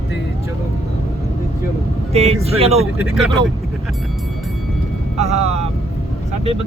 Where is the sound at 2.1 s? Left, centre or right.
Centre.